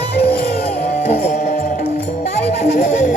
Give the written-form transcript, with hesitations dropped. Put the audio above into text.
ताली बजा।